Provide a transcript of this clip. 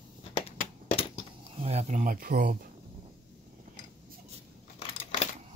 What happened to my probe?